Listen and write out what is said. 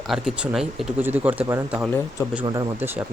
আর কিচ্ছু নাই। এটুকু যদি করতে পারেন তাহলে 24 ঘন্টার মধ্যে সে আপনার।